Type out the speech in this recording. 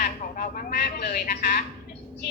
ของเรามาก ๆ เลยนะคะ